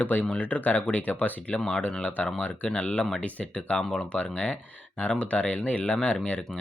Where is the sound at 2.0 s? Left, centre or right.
Left.